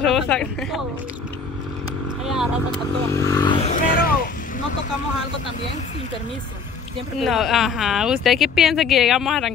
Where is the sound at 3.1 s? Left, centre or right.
Centre; by 4.3 s left.